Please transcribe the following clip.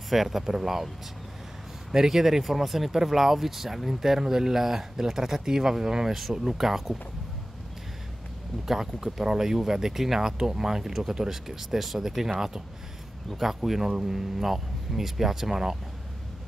Offerta per Vlahovic. Nel richiedere informazioni per Vlahovic, all'interno della trattativa avevano messo Lukaku. Lukaku che però la Juve ha declinato, ma anche il giocatore stesso ha declinato. Lukaku io non, no, mi dispiace ma no.